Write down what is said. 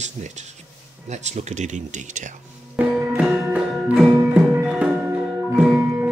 Isn't it? Let's look at it in detail.